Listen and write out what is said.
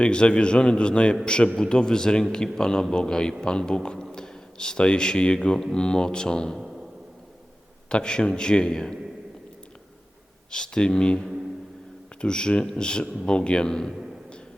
Człowiek zawierzony doznaje przebudowy z ręki Pana Boga i Pan Bóg staje się jego mocą. Tak się dzieje z tymi, którzy z Bogiem.